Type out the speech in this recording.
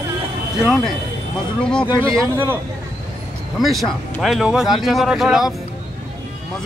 जिन्होंने मजलूमों के लिए हमेशा भाई लोगों जालिमों के खिलाफ।